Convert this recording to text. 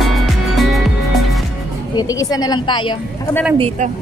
Sige, tig-isa na lang tayo. Ako na lang dito.